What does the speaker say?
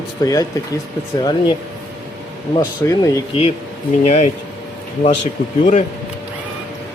Стоять такі спеціальні машини, які міняють ваші купюри.